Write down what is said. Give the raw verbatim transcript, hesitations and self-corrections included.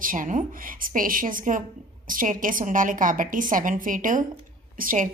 ఇచ్చాను. స్పేషియస్గా stair case ఉండాలి కాబట్టి seven feet stair.